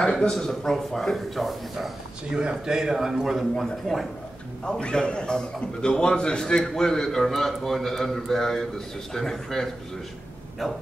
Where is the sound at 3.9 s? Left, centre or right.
Centre.